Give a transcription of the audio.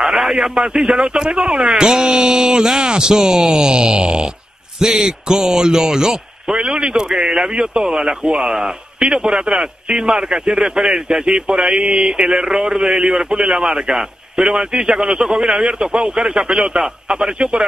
Ryan Mancilla, el autor de gol. ¡Golazo de Cololó! Fue el único que la vio toda la jugada. Vino por atrás, sin marca, sin referencia. Allí por ahí el error de Liverpool en la marca. Pero Mancilla con los ojos bien abiertos fue a buscar esa pelota. Apareció por